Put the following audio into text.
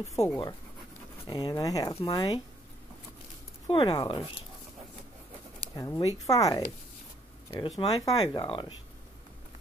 4, and I have my $4. Come week 5, here's my $5.